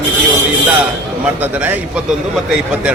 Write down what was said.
ಸಮಿತಿ ವತಿಯಿಂದ ಮಾಡ್ತಾ ಇದ್ದಾರೆ 21 ಮತ್ತು 22.